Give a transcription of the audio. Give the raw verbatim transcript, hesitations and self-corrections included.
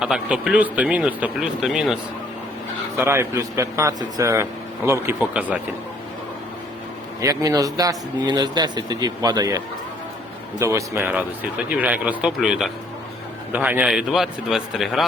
А так то плюс, то мінус, то плюс, то мінус. В сараї плюс п'ятнадцять — це ловкий показатель. Як мінус десять, мінус десять, тоді падає до восьми градусів. Тоді вже як розтоплюю, так доганяю двадцять двадцять три градуси.